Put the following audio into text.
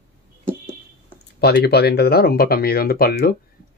பாதிக்கு பாதின்றதுலாம் ரொம்ப கம்மி. இது வந்து பல்லு.